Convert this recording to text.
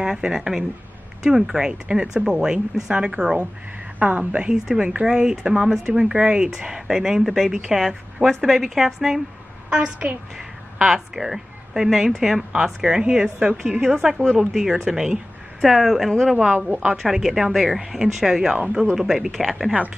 And I mean, doing great. And it's a boy, it's not a girl. But he's doing great. The mama's doing great. They named the baby calf. What's the baby calf's name? Oscar. Oscar. They named him Oscar, and he is so cute. He looks like a little deer to me. So in a little while, I'll try to get down there and show y'all the little baby calf and how